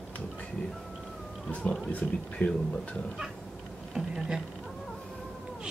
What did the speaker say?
Okay, it's not. It's a bit pale, but. Okay.